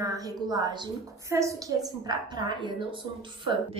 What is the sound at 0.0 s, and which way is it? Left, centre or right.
A woman's voice, centre.